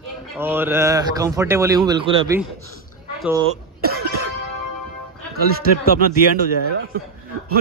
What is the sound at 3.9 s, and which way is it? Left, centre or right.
Music, right.